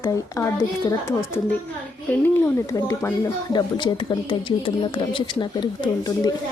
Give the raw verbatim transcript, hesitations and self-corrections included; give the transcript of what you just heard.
ఆర్థిక స్థిరత్వం వస్తుంది. పెండింగ్లో ఉన్నటువంటి పనులు డబ్బులు చేతికంతే జీవితంలో క్రమశిక్షణ పెరుగుతూ ఉంటుంది.